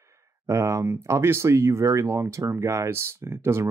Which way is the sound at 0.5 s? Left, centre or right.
Right.